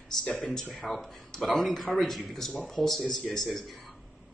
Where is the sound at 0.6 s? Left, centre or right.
Centre.